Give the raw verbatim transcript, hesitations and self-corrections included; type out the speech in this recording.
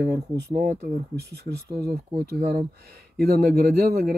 Върху основата, върху Исус Христос, в който вярвам, и да наградя, наградя.